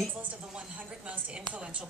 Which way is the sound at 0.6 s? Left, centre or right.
Right.